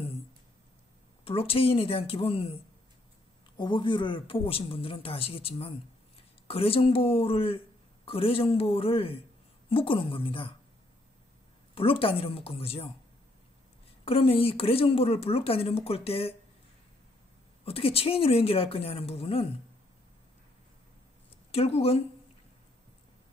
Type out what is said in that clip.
블록체인에 대한 기본 오버뷰를 보고 오신 분들은 다 아시겠지만 거래 정보를 묶어 놓은 겁니다. 블록 단위로 묶은 거죠. 그러면 이 거래 정보를 블록 단위로 묶을 때 어떻게 체인으로 연결할 거냐는 부분은 결국은